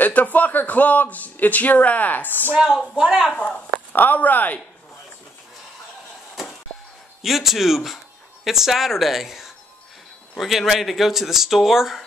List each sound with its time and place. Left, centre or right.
0.0 s a man's voice: left
3.0 s speech: centre
3.9 s a man's voice: left
7.2 s speech: centre